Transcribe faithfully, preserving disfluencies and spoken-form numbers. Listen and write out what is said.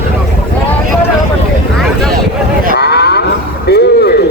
หางดี